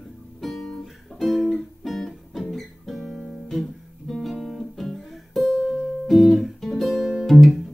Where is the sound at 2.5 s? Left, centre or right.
Centre.